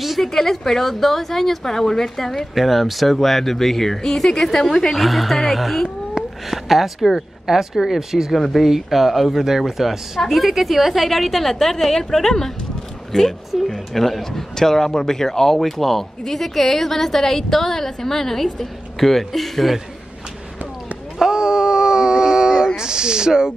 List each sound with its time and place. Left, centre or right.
0.2 s a woman's voice: centre
2.5 s a woman's voice: centre
4.9 s speech: centre
6.2 s a sound: right
6.5 s speech: centre
7.4 s a woman's voice: centre
21.2 s a sound: right
22.8 s speech: right